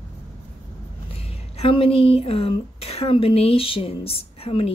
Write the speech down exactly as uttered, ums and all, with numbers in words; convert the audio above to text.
How many um, combinations, how many